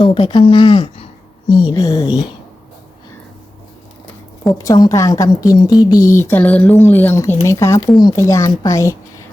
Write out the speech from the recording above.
ตไปข้างหน้า นี่เลย พบช่องทางทำกินที่ดีเจริญรุ่งเรืองเห็นไหมคะ พุ่งทะยานไป